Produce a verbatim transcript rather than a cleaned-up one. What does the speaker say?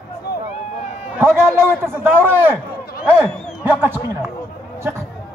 Qolganlar o'tirsin, Davron. Ey, bu yoqqa chiqinglar. Chiq.